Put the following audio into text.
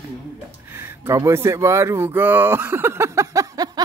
Cover set baru ke?